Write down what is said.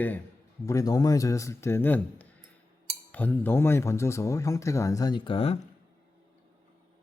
물에 너무 많이 젖었을 때는 너무 많이 번져서 형태가 안 사니까.